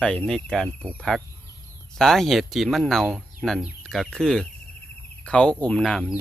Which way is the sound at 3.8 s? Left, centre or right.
Centre.